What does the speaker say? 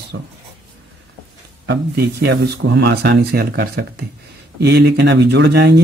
अब देखिए अब इसको हम आसानी से हल कर सकते हैं ये, लेकिन अभी जुड़ जाएंगे।